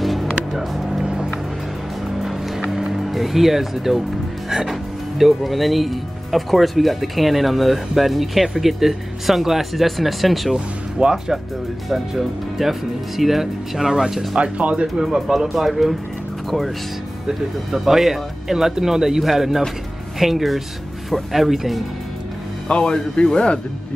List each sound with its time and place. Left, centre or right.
0.0 s music: centre
0.5 s speech: centre
1.0 s music: right
2.0 s music: centre
4.6 s speech: centre
11.0 s speech: right
12.2 s speech: centre
14.3 s speech: right
15.0 s speech: centre
17.6 s speech: centre
22.7 s a man's voice: left